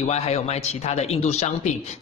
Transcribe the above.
以外，还有卖其他的印度商品。